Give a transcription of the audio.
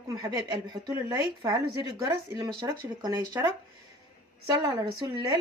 حبايب قلبي حطوا لي ال like، فعلوا زر الجرس، اللي ما اشتركش في القناة يشترك. صلوا على رسول الله.